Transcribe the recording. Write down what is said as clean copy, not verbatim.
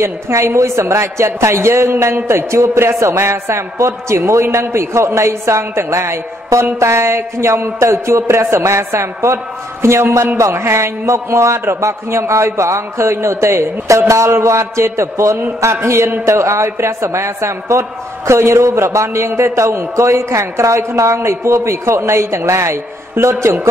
ថ្ងៃមួយសម្រេចចិត្តថាយើងនឹងទៅជួបព្រះសម្មាសម្ពុទ្ធជាមួយនឹងភិក្ខុនីសង្ឃទាំងឡាយ ប៉ុន្តែខ្ញុំទៅជួបព្រះសម្មាសម្ពុទ្ធ ខ្ញុំមិនបង្ហាញមុខមាត់របស់ខ្ញុំឲ្យព្រះអង្គឃើញនោះទេ។ ទៅដល់វត្តជេតពន អត់ហ៊ានទៅឲ្យព្រះសម្មាសម្ពុទ្ធឃើញរូបរបស់នាងទេ ទៅអង្គុយខាងក្រោយខ្នងនៃពួកភិក្ខុនីទាំងឡាយ លុតជង្គ